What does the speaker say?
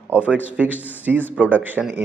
of its fixed cheese production.